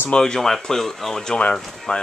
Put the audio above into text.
Some join my